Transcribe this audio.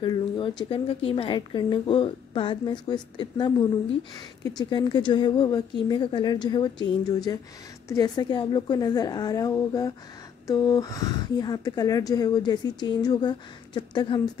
कर लूँगी। और चिकन का कीमा ऐड करने को बाद मैं इसको इतना भूनूंगी कि चिकन का जो है वो कीमे का कलर जो है वो चेंज हो जाए। तो जैसा कि आप लोग को नज़र आ रहा होगा, तो यहाँ पे कलर जो है वो जैसी चेंज होगा जब तक हम।